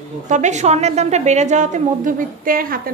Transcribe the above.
তবে স্বর্ণের দামটা বেড়ে যাওয়াতে মধ্যবিত্তের হাতে।